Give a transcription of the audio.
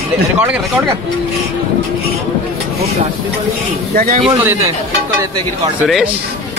Record कर, record कर। क्या क्या इसको देते हैं, इसको देते हैं रिकॉर्ड। सुरेश।